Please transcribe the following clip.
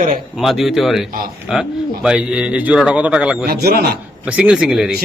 মাদি হইতে পারে। হ্যাঁ। ভাই, এই জোড়াটা কত টাকা লাগবে? না, জোড়া না। সিঙ্গেল সিঙ্গেল এরই।